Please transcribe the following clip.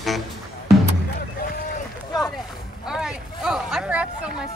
Got it. All right. Oh, I forgot to film my.